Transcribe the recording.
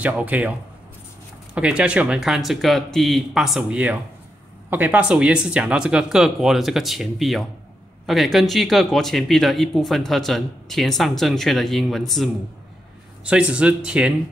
叫 OK 哦。OK，接下去我们看这个第85页哦。OK，85页是讲到这个各国的这个钱币哦。OK，根据各国钱币的一部分特征，填上正确的英文字母，所以只是填。